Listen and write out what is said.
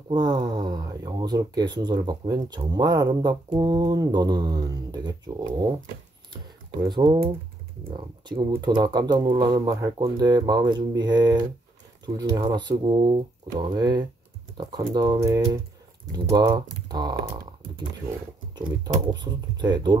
구나. 영어스럽게 순서를 바꾸면 정말 아름답군 너는 되겠죠. 그래서 지금부터 나 깜짝 놀라는 말 할 건데 마음에 준비해. 둘 중에 하나 쓰고 그 다음에 딱 한 다음에 누가 다 느낌표. 좀 이따 없어져도 돼.